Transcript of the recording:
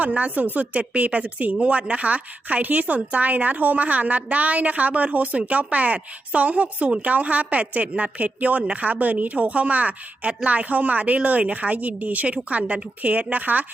ผ่อนนานสูงสุด 7 ปี 84 งวดนะคะ ใครที่สนใจนะโทรมาหานัดได้นะคะ เบอร์โทร 098 260 9587 นัดเพชรยนต์นะคะ เบอร์นี้โทรเข้ามา add ไลน์เข้ามาได้เลยนะคะ ยินดีช่วยทุกคันดันทุกเคสนะคะ